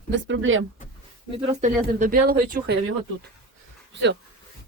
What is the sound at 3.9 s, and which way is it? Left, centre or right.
Speech, right.